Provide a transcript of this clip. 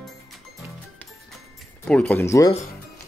Pour le troisième joueur.